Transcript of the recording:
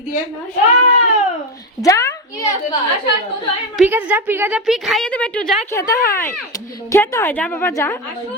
যা পিকাছে, যা পিকা, যা পি খাইয়ে দেবে একটু, যা খেতে হয়, খেতে হয়, যা বাবা যা।